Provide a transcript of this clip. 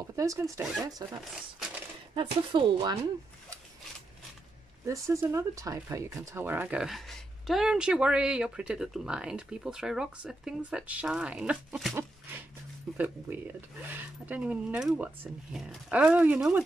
But those can stay there, so that's the full one. This is another typo. You can tell where I go. Don't you worry your pretty little mind. People throw rocks at things that shine. A bit weird. I don't even know what's in here. Oh, you know what